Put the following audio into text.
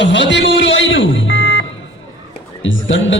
13-5. ತಂಡ.